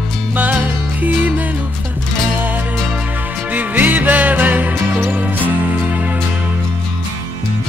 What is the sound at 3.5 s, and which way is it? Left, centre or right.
Music, right.